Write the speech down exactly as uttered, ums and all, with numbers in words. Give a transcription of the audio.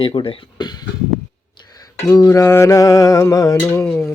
हे कुठे? बुरा ना मानो.